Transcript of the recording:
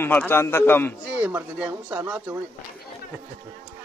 Hmarcha an thak am? Si, hmarcha deng um sa naw chu ni.